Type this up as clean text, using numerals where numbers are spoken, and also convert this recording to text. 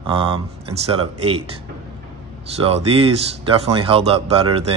instead of 8. So these definitely held up better